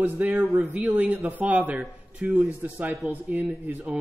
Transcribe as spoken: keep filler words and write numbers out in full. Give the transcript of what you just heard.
Was there revealing the Father to his disciples in his own.